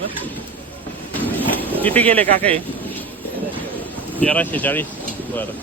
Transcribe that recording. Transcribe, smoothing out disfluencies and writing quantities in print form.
किती गेले काका हे? 1340. बरं.